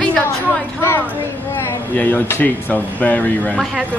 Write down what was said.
These are tried hard. Very red. Yeah, your cheeks are very red. My hair.